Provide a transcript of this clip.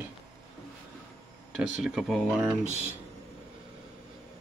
Tested a couple alarms.